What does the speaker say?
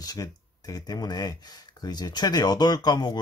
되기 때문에 그 이제 최대 8과목을.